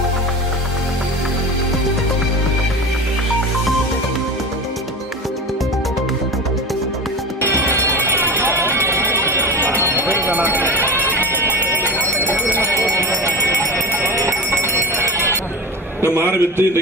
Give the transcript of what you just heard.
நம்ம ஆரம்பித்து.